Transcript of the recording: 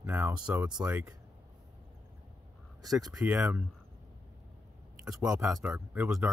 now, so it's like 6 p.m. It's well past dark. It was dark.